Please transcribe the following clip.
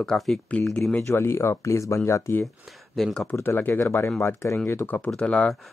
काफ़ी एक पिलग्रिमेज वाली प्लेस बन जाती है। Then Kapurthala के अगर बारे में बात करेंगे तो कपूरथला